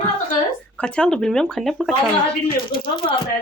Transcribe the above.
Aldı kız? Kaç aldı bilmiyorum. Anne bunu kaç aldı? Vallahi bilmiyorum. Kız vallahi aldı.